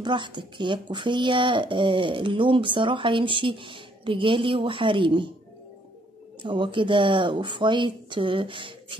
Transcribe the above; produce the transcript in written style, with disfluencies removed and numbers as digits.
براحتك. هي الكوفية اللون بصراحة يمشي رجالي وحريمي، هو كده off white.